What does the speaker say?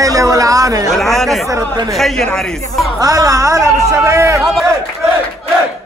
ولعانه. ولعانه. كسر الدنيا. خي العريس. هلا هلا بالشباب.